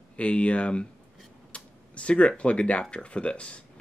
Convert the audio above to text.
A cigarette plug adapter for this.